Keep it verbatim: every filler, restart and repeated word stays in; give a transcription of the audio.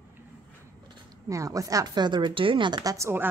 Now, without further ado, now that that's all out